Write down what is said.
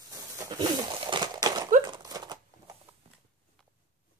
Gut.